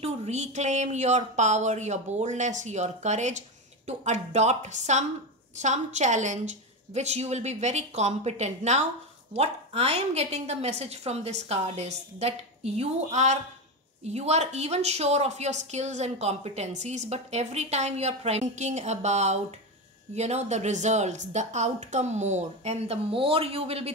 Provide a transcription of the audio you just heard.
To reclaim your power, your boldness, your courage to adopt some challenge which you will be very competent. Now, what I am getting the message from this card is that you are even sure of your skills and competencies, but every time you are thinking about, you know, the results, the outcome more, and the more you will be